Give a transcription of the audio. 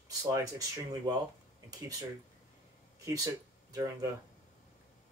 Slides extremely well and keeps it during the